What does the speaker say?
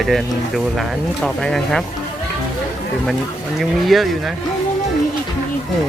เดินดูร้านต่อไปกันครับ คือมันยังมีเยอะอยู่นะ นู่นนู่นมีอีกมีอีก โอ้